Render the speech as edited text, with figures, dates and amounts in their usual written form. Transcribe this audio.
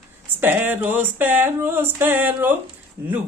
Sparrow sparrow sparrow. నువ్వు.